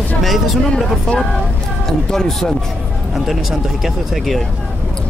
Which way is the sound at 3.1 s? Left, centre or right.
Centre.